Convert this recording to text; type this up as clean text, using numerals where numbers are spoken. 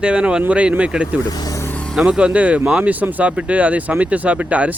தேவையான வன்முறை இனிமேல் கிடைத்துவிடும். நமக்கு வந்து மாமிசம் சாப்பிட்டு அதை சமைத்து சாப்பிட்டு அரிசி.